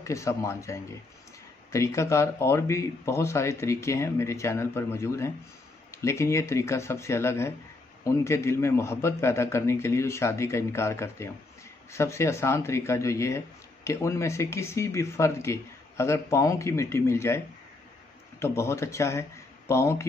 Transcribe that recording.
के सब मान जाएंगे। तरीक़ाकार और भी बहुत सारे तरीके हैं, मेरे चैनल पर मौजूद हैं, लेकिन ये तरीका सबसे अलग है उनके दिल में मोहब्बत पैदा करने के लिए जो शादी का इनकार करते हों। सबसे आसान तरीका जो ये है कि उनमें से किसी भी फ़र्द के अगर पाँव की मिट्टी मिल जाए तो बहुत अच्छा है। पाँव की।